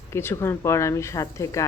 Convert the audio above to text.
কিছুক্ষণ পর আমি 7 থেকে